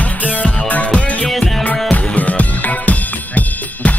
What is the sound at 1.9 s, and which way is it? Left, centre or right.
Drum kit, left.